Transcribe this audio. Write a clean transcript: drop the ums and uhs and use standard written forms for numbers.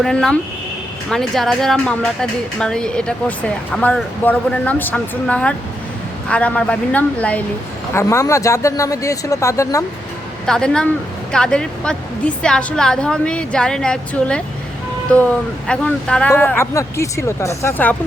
বোনের নাম, মানে যারা যারা মামলাটা মানে এটা করছে, আমার বড় বোনের নাম শামসুন নাহার আর আমার বাবির নাম লাইলি। আর মামলা যাদের নামে দিয়েছিল তাদের নাম? তাদের নাম কাদের দিচ্ছে আসলে আধা আমি জানি না অ্যাকচুয়ালি। তো এখন তারা তো আপনার কি ছিল তারা? চাচা আপনি?